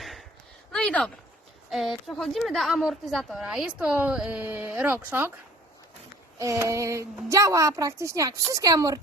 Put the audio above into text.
No i dobra. Przechodzimy do amortyzatora. Jest to RockShox. Działa praktycznie jak wszystkie amortyzatory.